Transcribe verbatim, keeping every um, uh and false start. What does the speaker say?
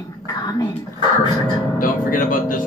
Coming. Perfect. Don't forget about this.